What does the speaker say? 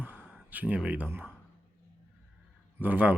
Czy nie wyjdą? Dorwały.